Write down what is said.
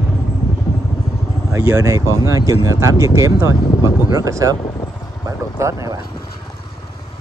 Ở giờ này còn chừng 8 giờ kém thôi, vẫn còn rất là sớm. Bán đồ Tết này các bạn.